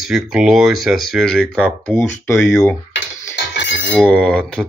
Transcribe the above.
Свеклой, со свежей капустою. Вот.